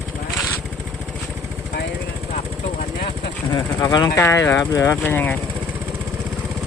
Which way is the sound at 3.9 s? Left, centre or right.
Left.